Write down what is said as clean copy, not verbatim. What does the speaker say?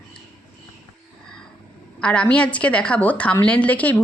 আর আমি আজকে দেখাবো, থাম্বনেল দেখেই।